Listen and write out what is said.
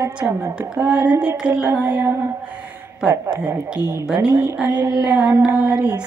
चमत्कार दिखलाया। पत्थर की बनी अहिल्या नारी।